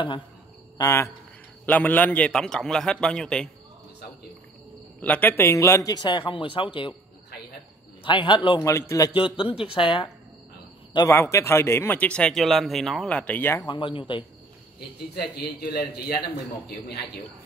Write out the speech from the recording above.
Hả? À, là mình lên về tổng cộng là hết bao nhiêu tiền? 16 triệu. Là cái tiền lên chiếc xe không 16 triệu. Thay hết. Thay hết luôn mà là chưa tính chiếc xe á. Rồi vào cái thời điểm mà chiếc xe chưa lên thì nó là trị giá khoảng bao nhiêu tiền? Chiếc xe chị chưa lên trị giá nó 11 triệu, 12 triệu.